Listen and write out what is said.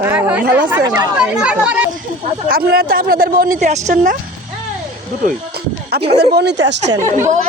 ভালো আছেন? আপনারা তো আপনাদের বউ নিতে আসছেন না? দুটোই। আপনাদের বউ নিতে আসছেন?